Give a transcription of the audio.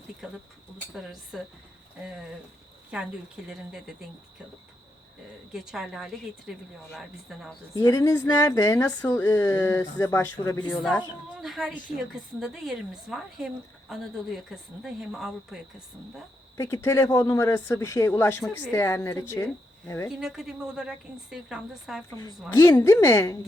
Denklik alıp uluslararası kendi ülkelerinde de denklik alıp geçerli hale getirebiliyorlar bizden aldığı Yeriniz nerede? Nasıl size başvurabiliyorlar? İstanbul'un her iki yakasında da yerimiz var. Hem Anadolu yakasında hem Avrupa yakasında. Peki telefon numarası bir şeye ulaşmak isteyenler için. Evet. Gin Akademi olarak Instagram'da sayfamız var. Gin değil mi?